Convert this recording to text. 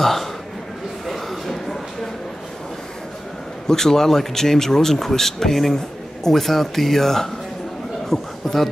Looks a lot like a James Rosenquist painting without the